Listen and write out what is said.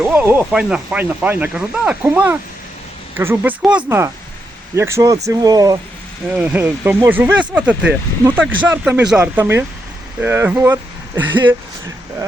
О, файна, файна, файна. Кажу, да, кума. Кажу, безхозна. Якщо цього, то можу висватати. Ну так жартами, жартами. Вот.